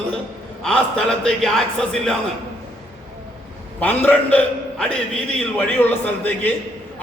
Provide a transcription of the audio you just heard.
ആ സ്ഥലത്തേക്ക് ആക്സസ് ഇല്ലാന്ന്. 12 അടി വീതിയിൽ വഴിയുള്ള സ്ഥലത്തേക്ക്.